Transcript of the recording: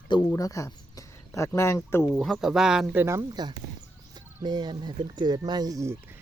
ตู่เนาะค่ะ ผักนางตู่เฮาก็หว่านไปนำค่ะ แม่น ให้เพิ่นเกิดใหม่อีก